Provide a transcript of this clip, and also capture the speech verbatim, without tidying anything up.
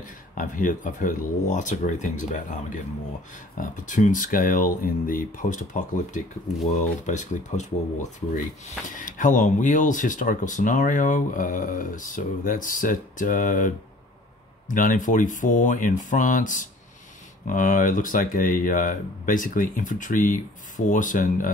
I've heard, I've heard lots of great things about Armageddon War. Uh, platoon scale in the post-apocalyptic world, basically post-World War Three. Hell on Wheels, historical scenario. Uh, so that's set uh, nineteen forty-four in France. Uh, it looks like a uh, basically infantry force and uh,